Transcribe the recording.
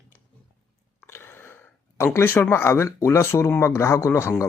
અંકલેશ્વરમાં આવેલ ઓલા શોરૂમમાં ગ્રાહકોનો હંગામો.